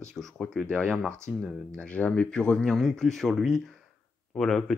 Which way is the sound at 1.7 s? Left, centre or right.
Left.